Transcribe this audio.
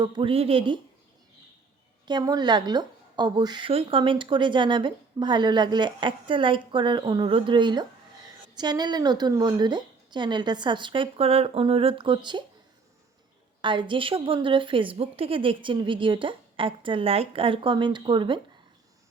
পুরোপুরি রেডি। কেমন লাগলো অবশ্যই কমেন্ট করে জানাবেন। ভালো লাগলে একটা লাইক করার অনুরোধ রইল। চ্যানেলে নতুন বন্ধুদের চ্যানেলটা সাবস্ক্রাইব করার অনুরোধ করছি। আর যেসব বন্ধুরা ফেসবুক থেকে দেখছেন ভিডিওটা, একটা লাইক আর কমেন্ট করবেন।